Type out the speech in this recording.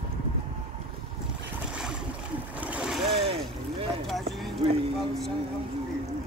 Amen. Baptize you in the name of the Father, Son, and Holy Spirit.